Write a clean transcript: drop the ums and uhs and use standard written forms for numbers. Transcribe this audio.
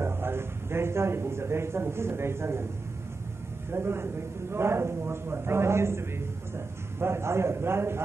Vegetarian, he's a vegetarian, he's a vegetarian. Should I be a vegetarian? Brian was one. Brian used to be. What's that? But yeah, Brian.